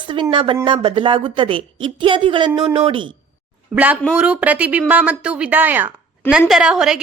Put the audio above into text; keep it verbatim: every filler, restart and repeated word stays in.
ವಸ್ತುವಿನ ಬಣ್ಣ ಬದಲಾಗುತ್ತದೆ ಇತ್ಯಾದಿಗಳನ್ನು ನೋಡಿ. ಬ್ಲಾಕ್ ಮೂರು, ಪ್ರತಿಬಿಂಬ ಮತ್ತು ವಿದಾಯ. ನಂತರ ಹೊರಗೆ.